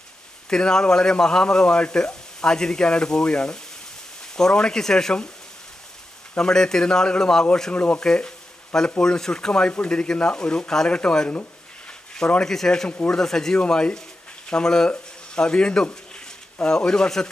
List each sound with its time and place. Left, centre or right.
0.5 s speech: centre
6.3 s speech: centre